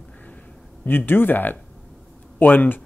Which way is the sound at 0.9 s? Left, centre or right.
Left.